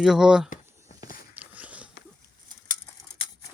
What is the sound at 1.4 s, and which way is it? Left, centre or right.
Biting, centre.